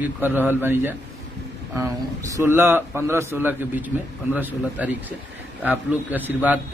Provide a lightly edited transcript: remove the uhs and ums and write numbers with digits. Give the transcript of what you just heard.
कर रहल बानी जा 16, 15-16 के बीच में, 15-16 तारीख से। तो आप लोग के आशीर्वाद।